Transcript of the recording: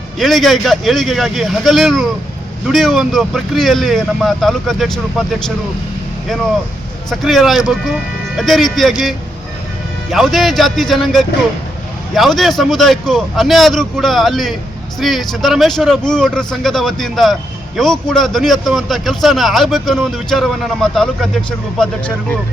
ಏಳಿಗೆಗಾಗಿ ಹಗಲಿರುಳು ದುಡಿಯುವ ಒಂದು ಪ್ರಕ್ರಿಯೆಯಲ್ಲಿ ನಮ್ಮ ತಾಲೂಕು ಅಧ್ಯಕ್ಷರು, ಉಪಾಧ್ಯಕ್ಷರು ಏನು ಸಕ್ರಿಯರಾಗಬೇಕು. ಅದೇ ರೀತಿಯಾಗಿ ಯಾವುದೇ ಜಾತಿ ಜನಾಂಗಕ್ಕೂ, ಯಾವುದೇ ಸಮುದಾಯಕ್ಕೂ ಅನ್ಯಾಯ ಆದರೂ ಕೂಡ ಅಲ್ಲಿ ಶ್ರೀ ಸಿದ್ದರಾಮೇಶ್ವರ ಭೂಮಿ ಒಡೆಯರ ಸಂಘದ ವತಿಯಿಂದ ಯಾವೂ ಕೂಡ ಧ್ವನಿ ಎತ್ತುವಂಥ ಕೆಲಸನ ಆಗಬೇಕು ಅನ್ನೋ ಒಂದು ವಿಚಾರವನ್ನು ನಮ್ಮ ತಾಲೂಕು ಅಧ್ಯಕ್ಷರಿಗೂ ಉಪಾಧ್ಯಕ್ಷರಿಗೂ.